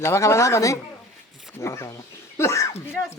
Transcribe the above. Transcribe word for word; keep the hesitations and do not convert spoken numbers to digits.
যাবা খাবা না পানী? যাবা খাবা না।